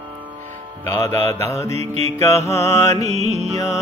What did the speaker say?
दादा दादी की कहानियां।